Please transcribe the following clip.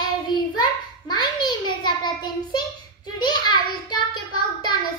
Everyone, my name is Apratim Singh. Today I will talk about dinosaurs.